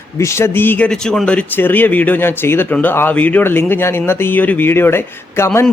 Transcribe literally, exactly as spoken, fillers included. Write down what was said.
വിശദീകരിച്ചുകൊണ്ടൊരു ചെറിയ വീഡിയോ ഞാൻ ചെയ്തിട്ടുണ്ട്. ആ വീഡിയോയുടെ ലിങ്ക് ഞാൻ ഇന്നത്തെ ഈ ഒരു വീഡിയോയുടെ കമന്റ്.